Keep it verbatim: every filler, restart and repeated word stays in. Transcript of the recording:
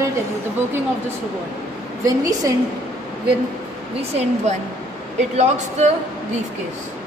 I tell you the working of this robot. When we send, when we send one, it locks the briefcase.